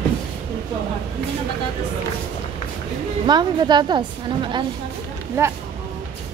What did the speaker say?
عندنا بطاطس. ما في بطاطس. أنا لا.